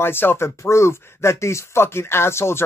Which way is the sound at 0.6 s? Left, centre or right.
Left.